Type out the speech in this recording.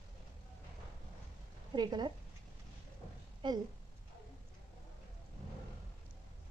Red color, L.